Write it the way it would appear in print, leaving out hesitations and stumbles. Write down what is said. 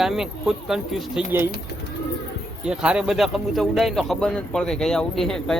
અમે ખુદ કન્ફ્યુઝ થઈ ગયા. એ ખારે બધા કબૂતર ઉડાય તો ખબર નથી પડતી કયા ઉડે છે કયા.